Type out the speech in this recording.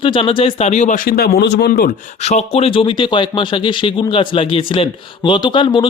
জানা যায়, স্থানীয় বাসিন্দা মনোজ মণ্ডল শখ করে জমিতে কয়েক মাস আগে সেগুন গাছ লাগিয়েছিলেন। গতকাল মনোজ